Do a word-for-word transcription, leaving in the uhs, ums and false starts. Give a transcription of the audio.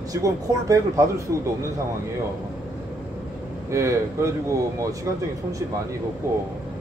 지금 callback을 받을 수도 없는 상황이에요. 예, 그래가지고 뭐 시간적인 손실 많이 입었고.